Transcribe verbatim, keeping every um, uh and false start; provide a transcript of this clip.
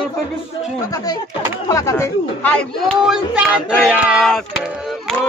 Hai, mulți ani trăiască!